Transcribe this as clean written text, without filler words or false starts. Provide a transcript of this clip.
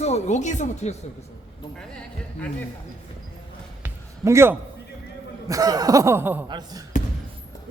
여기서 틀렸어요. 그래서. 문경. 알았어.